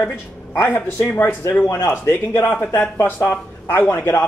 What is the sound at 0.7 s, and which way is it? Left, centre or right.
Speech, left.